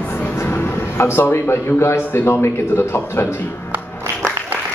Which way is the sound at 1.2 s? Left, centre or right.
Left.